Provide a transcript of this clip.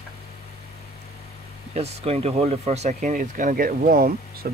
Just going to hold it for a second. It's gonna get warm, so